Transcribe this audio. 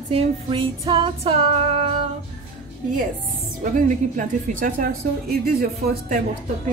Plantain frittata. Yes, we're going to be making plantain frittata. So if this is your first time of stopping